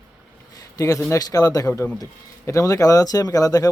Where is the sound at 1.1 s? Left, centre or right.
Left.